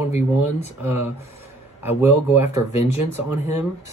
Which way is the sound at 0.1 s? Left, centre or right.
Centre.